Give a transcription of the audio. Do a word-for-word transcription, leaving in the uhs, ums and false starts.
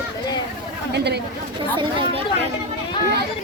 എന്താ?